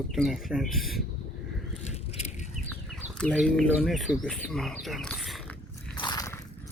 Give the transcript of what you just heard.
Friends, లైవ్లోనే చూపిస్తున్నాం friends.